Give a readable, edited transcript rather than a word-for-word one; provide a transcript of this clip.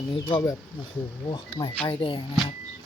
นี้ก็แบบโอ้โหใหม่ป้ายแดงนะครับ